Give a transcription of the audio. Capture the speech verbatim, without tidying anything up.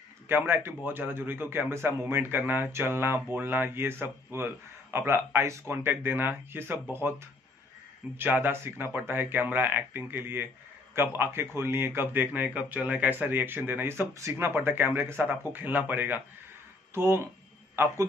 Camera acting बहुत ज़्यादा जरूरी है, क्योंकि कैमरे से आप मूवमेंट करना, चलना, बोलना, ये सब, अपना आइज कॉन्टैक्ट देना, ये सब बहुत ज़्यादा सीखना पड़ता है कैमरा एक्टिंग के लिए। कब आंखें खोलनी है, कब देखना है, कब चलना है, कैसा रिएक्शन देना है, ये सब सीखना पड़ता है। कैमरे के साथ आपको खेलना पड़ेगा। तो आपको।